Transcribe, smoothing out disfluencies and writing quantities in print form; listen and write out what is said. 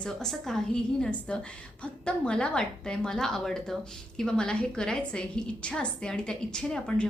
असं काहीही नसतं. फक्त मला वाटतंय, मला आवडतं किंवा मला हे करायचं आहे ही इच्छा असते आणि त्या इच्छेने आपण जेव्हा